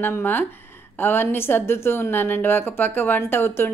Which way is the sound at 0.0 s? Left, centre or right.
Left.